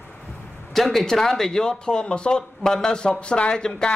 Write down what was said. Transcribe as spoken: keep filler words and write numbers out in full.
អញ្ចឹងគេច្រើនតែយកធម៌មកសូត្រ។ បើនៅស្រុកស្រែចំការ។